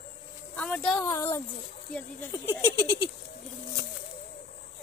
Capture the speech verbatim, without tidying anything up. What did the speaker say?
আমারটাও ভালো লাগছে।